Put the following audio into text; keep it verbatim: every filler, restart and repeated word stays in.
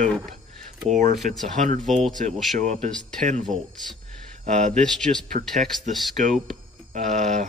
Or if it's a hundred volts, it will show up as ten volts. Uh, this just protects the scope uh,